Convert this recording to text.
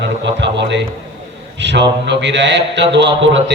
কথা বলে। সব নবীরা একটা দোয়া করতে।